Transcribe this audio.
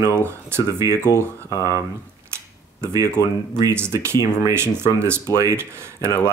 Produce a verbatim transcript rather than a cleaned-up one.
To the vehicle. Um, the vehicle reads the key information from this blade and allows